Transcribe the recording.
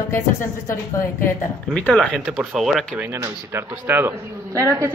Lo que es el centro histórico de Querétaro. Invita a la gente, por favor, a que vengan a visitar tu estado. Claro que sí.